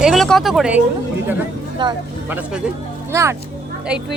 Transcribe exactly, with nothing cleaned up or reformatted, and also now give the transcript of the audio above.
এগুলো কত করে? কুড়ি টাকা। না। বাটারস্কচ। না, এই।